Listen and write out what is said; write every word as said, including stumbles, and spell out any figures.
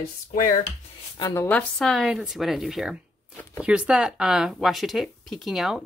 Square on the left side. Let's see what I do here. Here's that uh, washi tape peeking out.